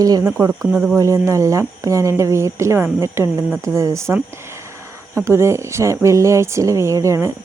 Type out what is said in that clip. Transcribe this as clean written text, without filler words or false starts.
ഇരുന്ന് കൊടുക്കുന്നത് പോലെയൊന്നുമല്ല. അപ്പോൾ ഞാൻ എന്റെ വീട്ടിൽ വന്നിട്ടുണ്ട് ഇന്നത്തെ ദിവസം. അപ്പോൾ ഇത് വെള്ളിയാഴ്ചയിലെ വീഡിയോ ആണ്.